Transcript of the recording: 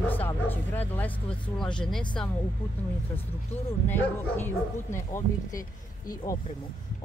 Saobraćaju. Grad Leskovac ulaže ne samo u putnu infrastrukturu, nego i u putne objekte i opremu.